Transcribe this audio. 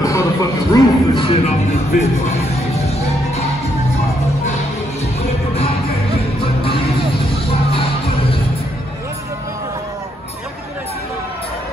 Motherfucking roof and shit off this bitch.